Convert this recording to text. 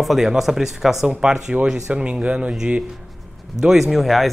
Eu falei, a nossa precificação parte hoje, se eu não me engano, de R$ 2.000.